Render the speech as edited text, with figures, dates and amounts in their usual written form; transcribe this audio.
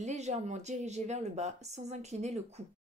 Légèrement dirigé vers le bas sans incliner le cou.